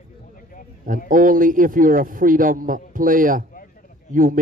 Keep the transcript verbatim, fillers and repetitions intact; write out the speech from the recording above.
And only if you're a Freedom player, you may.